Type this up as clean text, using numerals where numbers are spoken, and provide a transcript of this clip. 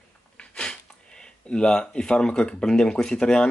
Il farmaco che prendevo in questi 3 anni.